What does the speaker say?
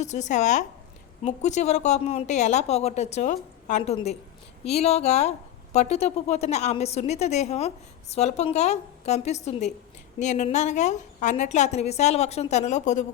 చూసావా, ముక్కు చివర కోపం ఉంటే ఎలా పోగొట్టొచ్చో అంటుంది. ఈలోగా పట్టు తప్పిపోతున్న ఆమె సున్నిత దేహం స్వల్పంగా కంపిస్తుంది. నేనున్నానుగా అన్నట్లు అతని విశాల వక్షం తనలో పొదుపు.